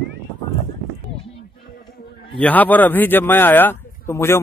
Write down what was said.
यहाँ पर अभी जब मैं आया तो मुझे।